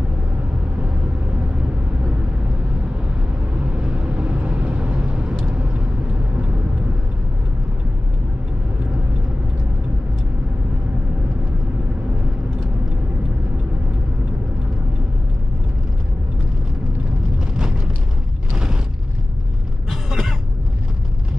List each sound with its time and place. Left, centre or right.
3.8 s vehicle: right
19.9 s cough: centre